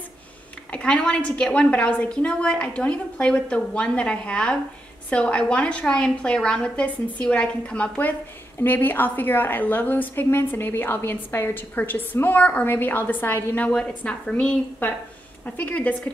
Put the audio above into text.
I kind of wanted to get one, but I was like, you know what? I don't even play with the one that I have. So I want to try and play around with this and see what I can come up with. And maybe I'll figure out I love loose pigments and maybe I'll be inspired to purchase some more, or maybe I'll decide, you know what, it's not for me. But I figured this could